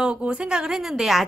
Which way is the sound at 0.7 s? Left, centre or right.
Centre.